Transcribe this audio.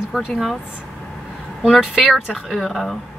Korting had. €140.